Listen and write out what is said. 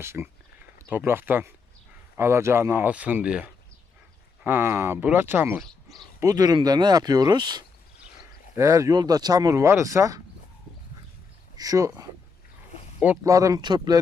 Topraktan alacağını alsın diye. Ha, bura çamur. Bu durumda ne yapıyoruz? Eğer yolda çamur varsa şu otların, çöplerin.